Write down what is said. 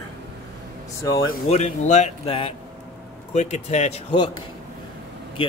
So it wouldn't let that quick attach hook get